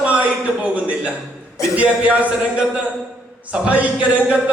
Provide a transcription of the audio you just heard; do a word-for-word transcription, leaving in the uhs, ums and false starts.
ആയിട്ട് പോകുന്നില്ല. വിദ്യാഭ്യാസ രംഗത്ത്, സഭൈക്യ രംഗത്ത്.